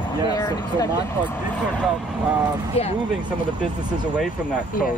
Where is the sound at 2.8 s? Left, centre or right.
Left.